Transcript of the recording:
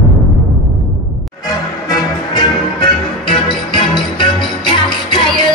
How you